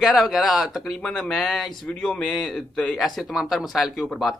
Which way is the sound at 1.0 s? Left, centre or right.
Centre.